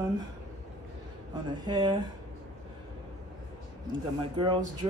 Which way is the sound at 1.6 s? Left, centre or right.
Centre.